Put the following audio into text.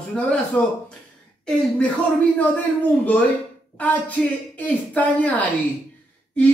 Un abrazo. El mejor vino del mundo, ¿eh? H. Stagnari. Y